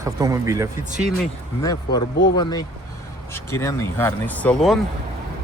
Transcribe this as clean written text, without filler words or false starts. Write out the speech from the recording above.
Автомобіль офіційний, не фарбований, шкіряний гарний салон.